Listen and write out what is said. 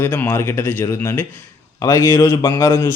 అయితే మార్కెట్ అయితే జరుగుతుందండి. అలాగే ఈరోజు బంగారం.